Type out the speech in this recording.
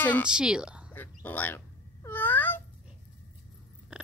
生气了。